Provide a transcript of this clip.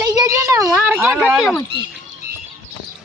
લઈ જજો ને, મારે ક્યાં ઘટે હાલો, હાલો. છે.